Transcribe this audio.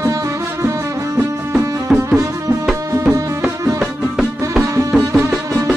(no speech)